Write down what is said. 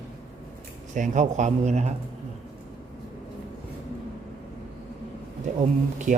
แสงเข้าขวามือนะฮะ จะอมเขียว